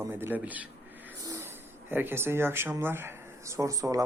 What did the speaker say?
Edilebilir. Herkese iyi akşamlar. Sorusu olan